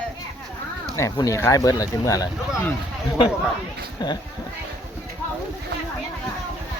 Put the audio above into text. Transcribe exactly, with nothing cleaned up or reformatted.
แน่ผู้นี้ขายเบิดแล้วสิเมื่อไร อืม